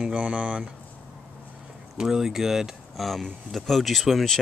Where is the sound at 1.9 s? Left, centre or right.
Centre.